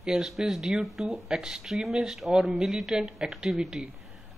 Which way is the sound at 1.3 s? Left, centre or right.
Centre.